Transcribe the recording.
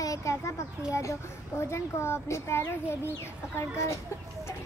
एक ऐसा पक्षी है जो भोजन को अपने पैरों से भी पकड़कर।